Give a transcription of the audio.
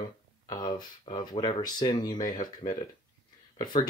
of whatever sin you may have committed. But